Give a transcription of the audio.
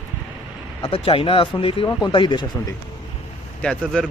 आता चायना असू दे किंवा कोणताही देश असू दे, त्याचं जर